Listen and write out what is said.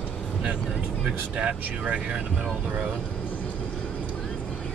And then there's a big statue right here in the middle of the road.